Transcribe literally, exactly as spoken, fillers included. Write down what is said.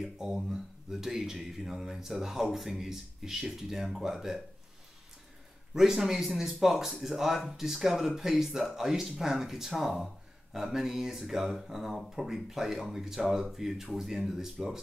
On the D G, if you know what I mean. So the whole thing is, is shifted down quite a bit. The reason I'm using this box is I've discovered a piece that I used to play on the guitar uh, many years ago, and I'll probably play it on the guitar for you towards the end of this vlog.